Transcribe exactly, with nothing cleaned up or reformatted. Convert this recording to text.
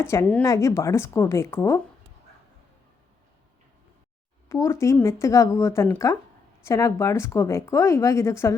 ಚೆನ್ನಾಗಿ ಬಾಡಿಸ್ಕೋಬೇಕು. ಪೂರ್ತಿ ಮೆತ್ತಗಾಗುವ ತನಕ ಚೆನ್ನಾಗಿ ಬಾಡಿಸ್ಕೋಬೇಕು. ಇವಾಗ ಇದಕ್ಕೆ ಸ್ವಲ್ಪ.